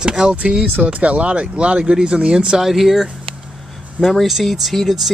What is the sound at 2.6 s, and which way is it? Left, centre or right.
Speech, centre.